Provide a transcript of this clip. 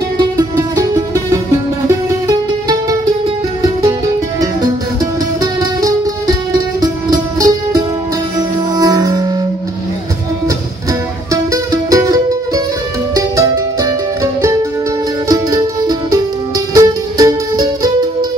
(no speech)